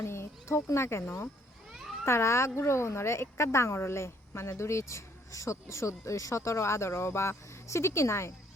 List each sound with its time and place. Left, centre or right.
0.0 s a child's voice: left
1.7 s cat: centre
2.0 s a woman's voice: left